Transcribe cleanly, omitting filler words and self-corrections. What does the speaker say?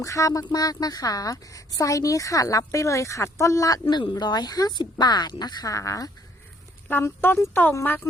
ค่ามากๆนะคะ ไซส์นี้ค่ะรับไปเลยค่ะ ต้นละ 150 บาทนะคะ ลำต้นตรงม